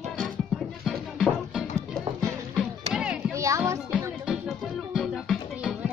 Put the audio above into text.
Iya, awas.